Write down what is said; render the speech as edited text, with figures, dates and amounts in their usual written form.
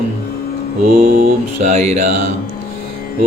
Om Sairam.